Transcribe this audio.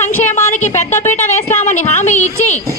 సంక్షేమానికి పెద్దపీట వేస్తామని హామీ ఇచ్చి.